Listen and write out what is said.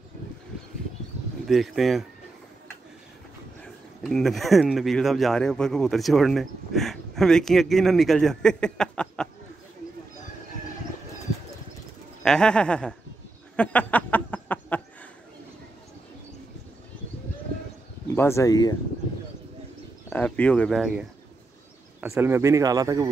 देखते हैं। नबील साहब जा रहे हैं ऊपर कबूतर छोड़ने, ਵੇਖੀਂ ਅੱਗੇ ਹੀ ਨਾ ਨਿਕਲ ਜਾਵੇ। बस सही है, हैप्पी हो गए, ਬਹਿ गया। असल में अभी निकाला था।